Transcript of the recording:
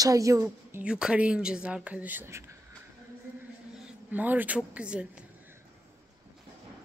Aşağıya yukarı ineceğiz arkadaşlar. Mağara çok güzel.